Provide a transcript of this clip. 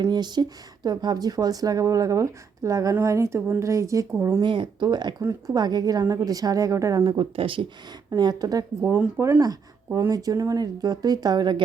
নিয়ে এসেছি। তো ভাবছি ফলস লাগাবো লাগাবো, তো লাগানো হয়নি। তো বন্ধুরা, এই যে গরমে এত, এখন খুব আগে আগে রান্না করতে, 11:30টায় রান্না করতে আসি, মানে এতটা গরম পড়ে না, গরমের জন্য মানে যতই তাও।